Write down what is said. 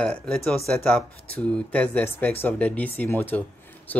Little setup to test the specs of the DC motor. So